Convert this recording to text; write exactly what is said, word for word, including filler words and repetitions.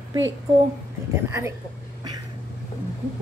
Pi ko. Halika na, ari ko.